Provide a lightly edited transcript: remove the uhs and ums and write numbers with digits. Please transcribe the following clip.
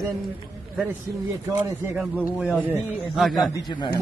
300 vjeçare si e kanë bllokuar ja. E di, e di, kam di që merrem.